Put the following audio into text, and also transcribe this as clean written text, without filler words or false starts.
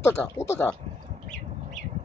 Utaka, utaka.